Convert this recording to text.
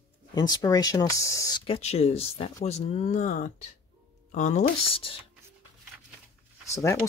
Inspirational Sketches. That was not on the list. So that will